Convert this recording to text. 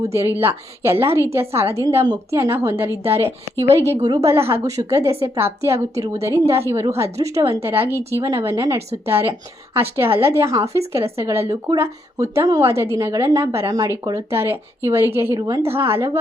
ಇರುವುದಿಲ್ಲ. ಎಲ್ಲ ರೀತಿಯ ಸಾಲದಿಂದ ಮುಕ್ತಿಯನ್ನು ಹೊಂದಲಿದ್ದಾರೆ. ಇವರಿಗೆ ಗುರುಬಲ ಹಾಗೂ ಶುಕ್ರದೆಸೆ ಪ್ರಾಪ್ತಿಯಾಗುತ್ತಿರುವುದರಿಂದ ಇವರು ಅದೃಷ್ಟವಂತರಾಗಿ ಜೀವನವನ್ನು ನಡೆಸುತ್ತಾರೆ. ಅಷ್ಟೇ ಅಲ್ಲದೆ ಆಫೀಸ್ ಕೆಲಸಗಳಲ್ಲೂ ಕೂಡ ಉತ್ತಮವಾದ ದಿನಗಳನ್ನು ಬರಮಾಡಿಕೊಳ್ಳುತ್ತಾರೆ. ಇವರಿಗೆ ಇರುವಂತಹ ಹಲವಾರು.